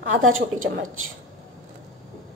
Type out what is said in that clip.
आधा छोटी चम्मच।